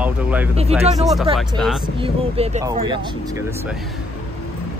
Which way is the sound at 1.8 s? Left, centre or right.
Centre.